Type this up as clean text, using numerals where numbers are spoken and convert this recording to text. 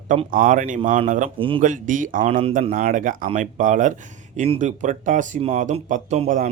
ஆரணி மாநகரம் உங்கள் டி ஆனந்த நாடக அமைப்பாளர். இன்று புரட்டாசி மாதம் 19ஆம்.